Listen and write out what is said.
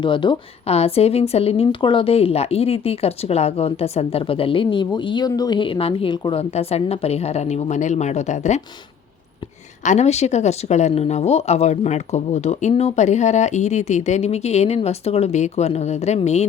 ಅದು ಸೇವಿಂಗ್ಸಲ್ಲಿ ನಿಂತ್ಕೊಳ್ಳೋದೇ ಇಲ್ಲ. ಈ ರೀತಿ ಖರ್ಚುಗಳಾಗುವಂಥ ಸಂದರ್ಭದಲ್ಲಿ ನೀವು ಈ ಒಂದು ನಾನು ಹೇಳ್ಕೊಡುವಂಥ ಸಣ್ಣ ಪರಿಹಾರ ನೀವು ಮನೇಲಿ ಮಾಡೋದಾದರೆ ಅನವಶ್ಯಕ ಖರ್ಚುಗಳನ್ನು ನಾವು ಅವಾಯ್ಡ್ ಮಾಡ್ಕೋಬೋದು. ಇನ್ನು ಪರಿಹಾರ ಈ ರೀತಿ ಇದೆ. ನಿಮಗೆ ಏನೇನು ವಸ್ತುಗಳು ಬೇಕು ಅನ್ನೋದಾದರೆ ಮೇಯ್ನ್.